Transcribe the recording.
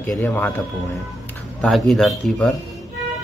के लिए महत्वपूर्ण है, ताकि धरती पर।